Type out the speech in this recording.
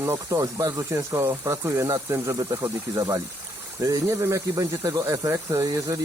No ktoś bardzo ciężko pracuje nad tym, żeby te chodniki zawalić. Nie wiem, jaki będzie tego efekt. Jeżeli